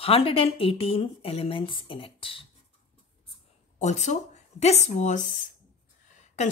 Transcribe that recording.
118 elements in it. Also, this was